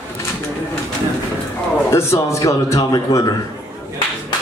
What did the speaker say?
This song's called Atomic Winter.